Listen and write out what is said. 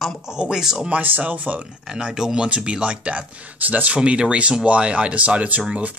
I'm always on my cell phone and I don't want to be like that. So that's for me the reason why I decided to remove